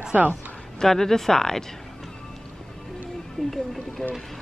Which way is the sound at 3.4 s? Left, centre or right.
Left.